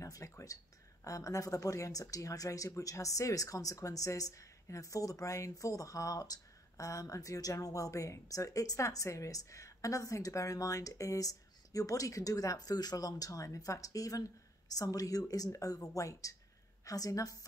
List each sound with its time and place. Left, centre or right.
0.0 s speech: left